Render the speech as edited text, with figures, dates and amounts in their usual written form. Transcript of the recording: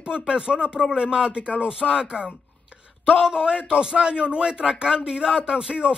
Por personas problemáticas lo sacan. Todos estos años nuestras candidatas han sido